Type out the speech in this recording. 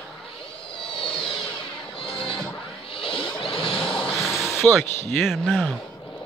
Fuck yeah, man.